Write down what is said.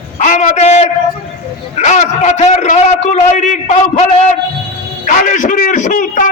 আমাদের রাজপথের লড়াকু লৈরিক বাউফলের কালেশ্বরীর সুলতান।